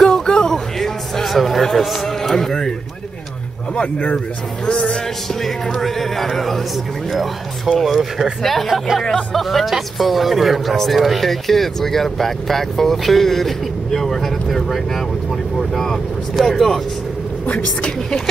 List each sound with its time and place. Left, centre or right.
0.0 s a sound: centre
3.7 s speech: left
5.3 s speech: centre
8.4 s speech: centre